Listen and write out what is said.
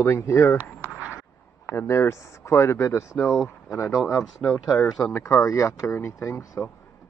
Building here, and there's quite a bit of snow, and I don't have snow tires on the car yet or anything, so.